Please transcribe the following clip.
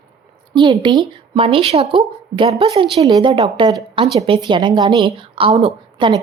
ఏంటి మనీషాకు గర్భసంచి లేదా డాక్టర్ అని చెప్పేసి అనగానే, అవును, తన.